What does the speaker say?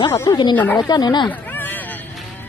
Nyob qhov twg ces nws niam mam los coj nws na.